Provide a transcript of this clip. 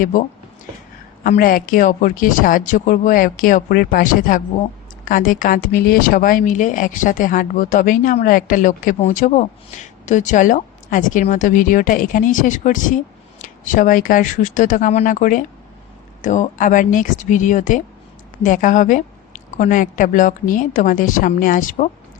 দেব। আমরা একে অপরকে সাহায্য করব, একে অপরের পাশে থাকব, কাঁধে কাঁধ মিলিয়ে সবাই মিলে একসাথে হাঁটবো, তবেই না আমরা একটা লক্ষ্যে পৌঁছবো। তো চলো আজকের মতো ভিডিওটা এখানেই শেষ করছি। সবাইকার সুস্থতা কামনা করে তো আবার নেক্সট ভিডিওতে দেখা হবে, কোনো একটা ব্লগ নিয়ে তোমাদের সামনে আসবো।